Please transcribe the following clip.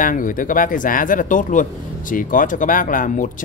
Đang gửi tới các bác cái giá rất là tốt luôn. Chỉ có cho các bác là.